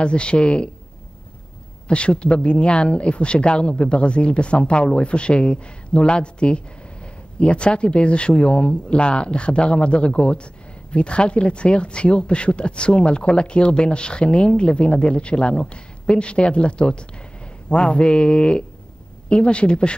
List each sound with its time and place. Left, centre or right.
0.0 s speech: left
1.9 s speech: left